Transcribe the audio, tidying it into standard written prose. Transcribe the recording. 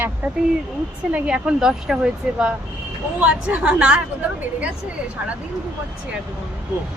একটাতেই উঠছে নাকি এখন 10টা হয়েছে বা? ও আচ্ছা, না এখন তো আরো বেড়ে গেছে, সারাদিন ঘুমাচ্ছি এখন।